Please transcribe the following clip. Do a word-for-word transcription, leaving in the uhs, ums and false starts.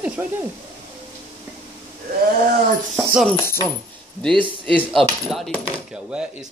It's right there. Uh, some, some. This is a bloody Nokia. Where is